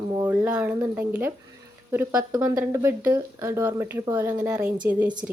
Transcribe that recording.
മുകളിലാണെന്നുണ്ടെങ്കിൽ ഒരു 10-12 bed dormitory പോലെ അങ്ങനെ അറേഞ്ച് ചെയ്ത് വെച്ചിരിക്കും.